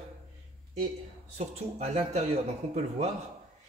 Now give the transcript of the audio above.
Et surtout à l'intérieur. Donc on peut le voir.